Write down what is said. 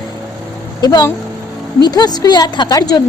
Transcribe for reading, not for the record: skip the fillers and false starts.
এবং মিথস্ক্রিয়া থাকার জন্য।